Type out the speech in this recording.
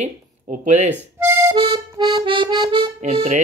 O puedes entre